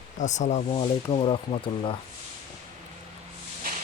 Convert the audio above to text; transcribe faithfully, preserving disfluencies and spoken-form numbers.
আসসালামু আলাইকুম রহমতুল্লাহ।